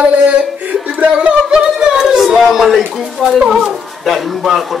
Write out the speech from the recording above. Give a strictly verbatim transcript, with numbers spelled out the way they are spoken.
Ibrahima la. Assalamu alaikum. Dadi mba ko.